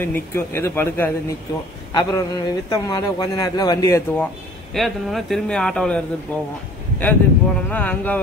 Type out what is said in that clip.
நிற்கும், எது படுக்காது நிற்கும். அப்புறம் வித்த மாடு கொஞ்ச நேரத்தில் வண்டி ஏற்றுவோம். ஏற்றணும்னா திரும்பி ஆட்டோவில் எடுத்துகிட்டு போவோம். ஏற்றிட்டு போனோம்னா அங்கே.